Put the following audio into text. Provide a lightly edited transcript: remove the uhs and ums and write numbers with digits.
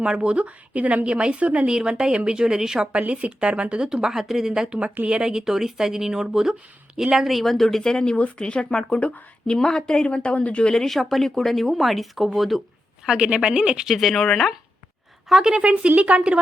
ಮಾಡ್ಬೋದು. ಇದು ನಮಗೆ ಮೈಸೂರಿನಲ್ಲಿ ಇರುವಂಥ MB jewellery ಶಾಪಲ್ಲಿ ಸಿಗ್ತಾ ಇರುವಂಥದ್ದು. ತುಂಬ ಹತ್ತಿರದಿಂದ ತುಂಬ ಕ್ಲಿಯರಾಗಿ ತೋರಿಸ್ತಾ ಇದ್ದೀನಿ, ನೋಡ್ಬೋದು. ಇಲ್ಲಾಂದರೆ ಈ ಒಂದು ಡಿಸೈನ ನೀವು ಸ್ಕ್ರೀನ್ಶಾಟ್ ಮಾಡಿಕೊಂಡು ನಿಮ್ಮ ಹತ್ತಿರ ಇರುವಂಥ ಒಂದು ಜ್ಯುವೆಲರಿ ಶಾಪಲ್ಲಿ ಕೂಡ ನೀವು ಮಾಡಿಸ್ಕೋಬೋದು. ಹಾಗೆಯೇ ಬನ್ನಿ, ನೆಕ್ಸ್ಟ್ ಡಿಸೈನ್ ನೋಡೋಣ. ಹಾಗೆಯೇ ಫ್ರೆಂಡ್ಸ್, ಇಲ್ಲಿ ಕಾಣ್ತಿರುವ.